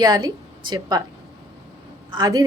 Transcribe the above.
చెప్పాలి. అది.